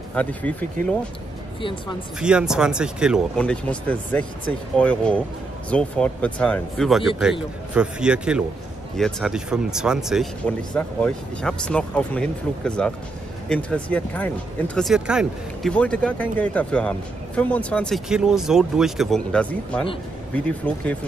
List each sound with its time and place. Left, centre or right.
0.1 s speech: centre
1.6 s speech: centre
2.1 s speech: centre